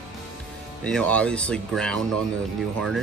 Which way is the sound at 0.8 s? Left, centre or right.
Centre.